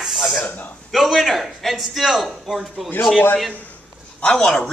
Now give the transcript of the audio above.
I've had enough. The winner and still Orange Bowling You know champion. What? I want to.